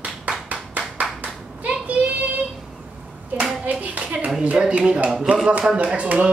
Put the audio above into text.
Jackie! I think He's very timid because last time the ex-owner.